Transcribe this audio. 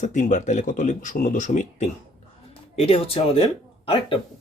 তিনবার, তাহলে কত লিখবো? 0.3। এটা হচ্ছে আমাদের আরেকটা।